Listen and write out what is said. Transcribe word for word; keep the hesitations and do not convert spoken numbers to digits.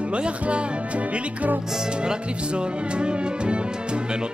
לא יכלה היא לקרוץ, רק לפזול.